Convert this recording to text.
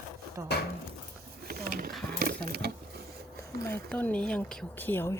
ตอนขายกัน ทำไมต้นนี้ยังเขียวๆ